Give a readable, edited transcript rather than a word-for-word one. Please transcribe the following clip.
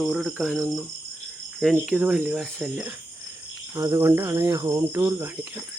Tour എടുക്കാനൊന്നും എനിക്കിത് വലിയ വശമല്ല. അതുകൊണ്ടാണ് ഞാൻ ഹോം ടൂർ കാണിക്കാത്തത്.